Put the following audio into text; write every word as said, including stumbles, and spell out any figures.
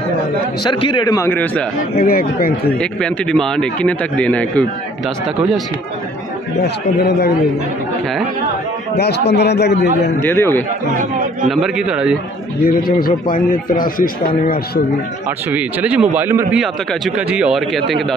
Sir, ਕੀ rate ਮੰਗ ਰਹੇ ਹੋ इसका? ਇਹਦਾ ਇੱਕ ਪੈਂਤੀ। ਇੱਕ ਪੈਂਤੀ ਡਿਮਾਂਡ ਹੈ। ਕਿੰਨੇ ਤੱਕ ਦੇਣਾ ਹੈ? ਕੋਈ ਦਸ ਤੱਕ ਹੋ ਜਾਸੀ? ਦਸ ਪੰਦਰਾਂ ਤੱਕ ਦੇ ਦੇ। ਹੈ? ਦਸ ਪੰਦਰਾਂ ਤੱਕ ਦੇ ਦੇਂਗੇ। ਦੇ ਦਿਓਗੇ? ਨੰਬਰ ਕੀ ਤੁਹਾਡਾ ਜੀ? ਜ਼ੀਰੋ ਤਿੰਨ ਸੌ ਪੰਜ ਤਿਰਾਸੀ ਸਤਾਨਵੇਂ ਅੱਠ ਸੌ ਵੀਹ। आठ सौ बीस। चलिए जी, मोबाइल नंबर भी आप तक आ चुका जी और कहते हैं कि।